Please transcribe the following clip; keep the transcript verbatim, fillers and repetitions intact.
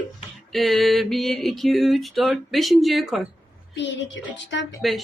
Ee, bir, iki, üç, dört, beşinciye koy. bir, iki, üç, dört, beş.